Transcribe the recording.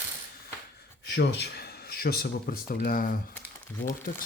Що ж, що себе представляє Vortex?